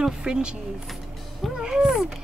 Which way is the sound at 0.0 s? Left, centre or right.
Centre.